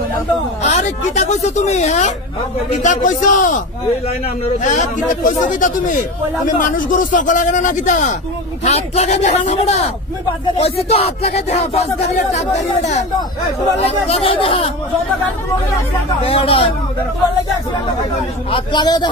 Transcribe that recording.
আরে কিতা কইছো তুমি? হ্যাঁ, কিতা কইছো? হ্যাঁ, কিতা কইছো কিতা তুমি? তুমি মানুষ গরু চোখ লাগে না না কিতা? হাত লাগাই দেখা না বেটা, কইছি তো হাত লাগাই দেখা। বাস গাড়ি, ট্রাক গাড়ি বেটা, হাত লাগাই দেখা বেটা, হাত লাগাই দেখা।